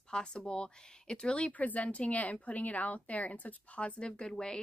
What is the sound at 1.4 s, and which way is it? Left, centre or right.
Speech, left.